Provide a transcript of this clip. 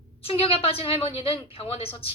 충격에 빠진 할머니는 병원에서